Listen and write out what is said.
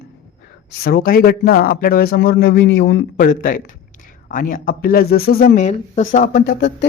सर्व काही घटना आपल्या डोळ्यासमोर नवीन येऊन पडत आहेत आणि आपल्याला जसं जमेल तसं आपण त्या प्रत्येक.